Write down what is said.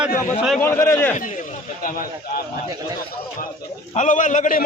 સહી કોણ કરે છે? હાલો ભાઈ, લગડી.